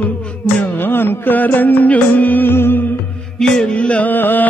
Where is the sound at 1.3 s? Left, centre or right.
Left.